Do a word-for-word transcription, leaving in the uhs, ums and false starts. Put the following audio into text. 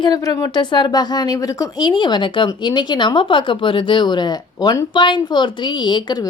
Promoter சார்பாக அனைவருக்கும் இனிய வணக்கம். இன்னைக்கு நம்ம பார்க்க போகிறது ஒரு one point four three acre.